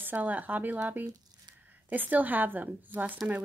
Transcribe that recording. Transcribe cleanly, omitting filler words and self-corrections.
Sell at Hobby Lobby. They still have them. Last time I